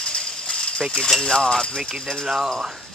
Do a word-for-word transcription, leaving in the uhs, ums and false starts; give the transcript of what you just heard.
Breaking the law, breaking the law.